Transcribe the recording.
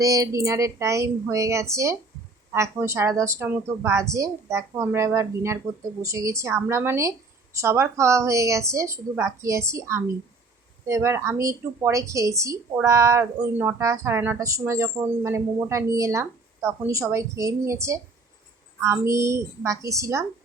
ডিনারের টাইম হয়ে গেছে, এখন 10:30 মতো বাজে। দেখো আমরা এবার ডিনার করতে বসে গেছি। আমরা মানে সবার খাওয়া হয়ে গেছে, শুধু বাকি আছি আমি। তো এবার আমি একটু পরে খেয়েছি, ওরা ওই 9টা 9:30টার সময় যখন মানে মোমোটা নিয়ে এলাম তখনই সবাই খেয়ে নিয়েছে, আমি বাকি ছিলাম।